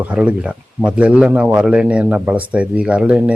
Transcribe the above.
ಹರಳು ಗಿಡ. ಮೊದಲೆಲ್ಲ ನಾವು ಹರಳೆಣ್ಣೆಯನ್ನು ಬಳಸ್ತಾ ಇದ್ವಿ. ಈಗ ಹರಳೆಣ್ಣೆ.